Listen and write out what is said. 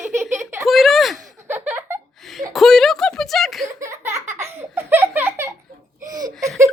Kuyruğu. Kuyruğu kopacak.